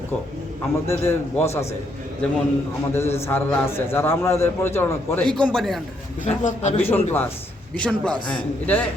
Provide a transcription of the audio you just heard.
আমাদের যে বস আছে, যেমন আমাদের যে স্যাররা আছে, যারা আমাদের পরিচালনা করে। কি কোম্পানির আন্ডারে? Vision plus. Vision plus. হ্যাঁ, এটা।